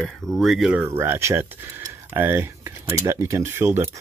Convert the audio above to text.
Regular ratchet. I like that you can feel the